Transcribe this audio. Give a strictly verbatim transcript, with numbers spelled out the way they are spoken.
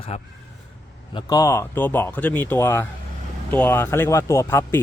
ครับ แล้วก็ตัวเบาะก็จะมีตัว ตัวเขาเรียกว่าตัวพับปีก